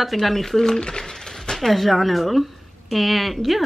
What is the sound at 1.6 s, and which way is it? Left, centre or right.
Speech, centre.